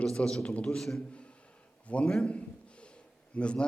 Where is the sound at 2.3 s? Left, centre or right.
Left.